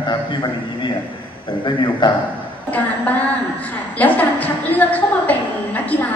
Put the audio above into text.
ครับที่วันนี้เนี่ยได้มีโอกาส การบ้าง แล้วการคัดเลือกเข้ามาเป็นนักกีฬา